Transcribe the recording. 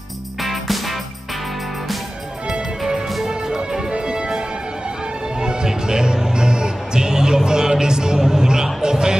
Till kvällen, 10 för de stora och 5.